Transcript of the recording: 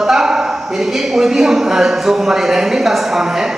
पता यानी कि कोई भी हम जो हमारे रहने का स्थान है।